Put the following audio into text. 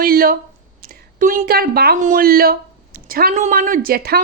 মরল, টুইঙ্কার বাপ মরল, ঝানু মানুর জ্যাঠা।